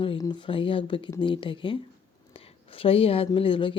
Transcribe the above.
ಇನ್ನು ಫ್ರೈ ಆಗಬೇಕಿದ್ದು ನೀಟಾಗಿ. ಫ್ರೈ ಆದಮೇಲೆ ಇದರೊಳಗೆ.